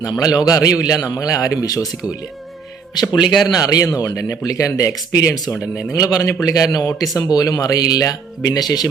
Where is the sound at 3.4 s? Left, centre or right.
Left.